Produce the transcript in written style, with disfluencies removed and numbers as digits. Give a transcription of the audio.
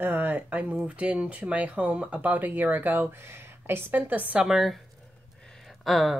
I moved into my home about a year ago. I spent the summer.